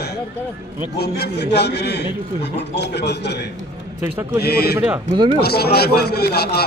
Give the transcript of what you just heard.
वो तिफ्ल क्या गिने जो घुटनों के बल चले। असम राइफल्स के लिए जाता।